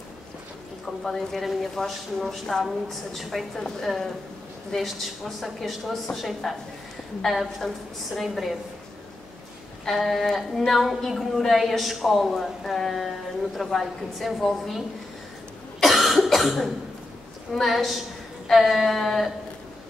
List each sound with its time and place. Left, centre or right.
1.0 s a woman's voice: centre
3.5 s a sound: centre
4.7 s a woman's voice: centre
9.8 s a sound: centre
10.7 s a woman's voice: centre
13.6 s a sound: centre
14.2 s a woman's voice: centre
15.8 s cough: centre
17.6 s a woman's voice: centre